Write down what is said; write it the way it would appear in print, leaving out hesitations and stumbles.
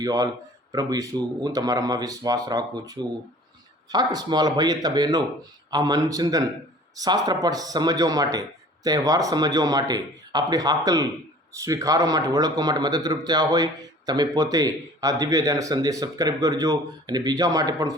All. પ્રભુ ઈસુ, હું તમારામાં વિશ્વાસ રાખું છું. હા, સ્મોલ ભાઈ તથા બહેનો, આ મનચિંતન શાસ્ત્ર પાઠ સમજવા માટે, તહેવાર સમજવા માટે, આપણી હાકલ સ્વીકારવા માટે, ઓળખવા માટે મદદરૂપ થયા હોય. તમે પોતે આ દિવ્ય ધ્યાન સંદેશ સબસ્ક્રાઈબ કરજો અને બીજા માટે પણ.